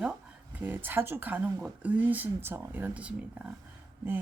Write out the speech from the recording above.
그 자주 가는 곳, 은신처 이런 뜻입니다. 네.